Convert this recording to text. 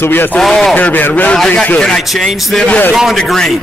So we got to the caravan, red or green chili. Can I change then? Yes. I'm going to green.